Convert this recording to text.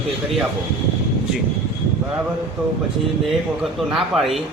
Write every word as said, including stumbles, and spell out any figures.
તે કરી આપો. જી. બરાબર. તો પછી મેં એક વખત તો ના પાડી.